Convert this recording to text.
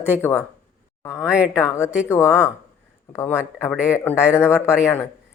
അകത്തേക്ക് വാ, വാ ഏട്ടാ, അകത്തേക്ക് വാ. അപ്പോൾ അവിടെ ഉണ്ടായിരുന്നവർ പറയാണ്.